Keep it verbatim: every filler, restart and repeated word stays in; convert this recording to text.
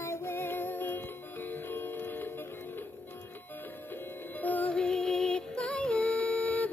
I will. For if I